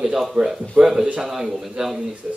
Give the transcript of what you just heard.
个叫 grep，grep 就相当于我们在用 Unix 的。